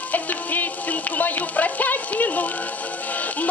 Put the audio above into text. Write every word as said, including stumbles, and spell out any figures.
Эту песенку мою про пять минут.